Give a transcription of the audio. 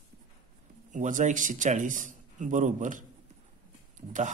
वजा 140 बरोबर 10.